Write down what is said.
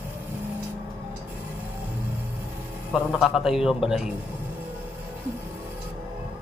Parang nakakatayo ng balahibo.